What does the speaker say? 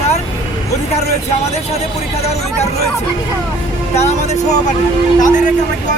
অধিকার রয়েছে, আমাদের সাথে পরীক্ষা দেওয়ার অধিকার রয়েছে। তারা আমাদের সহপাঠী, তাদের রেখে আমরা কীভাবে